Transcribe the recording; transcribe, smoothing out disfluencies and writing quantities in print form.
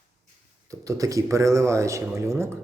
Тобто такий переливаючий малюнок.